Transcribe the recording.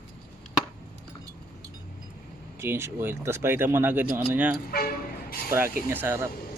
Change oil. Tapos palitan mo na agad yung ano niya, sprocket niya sa harap.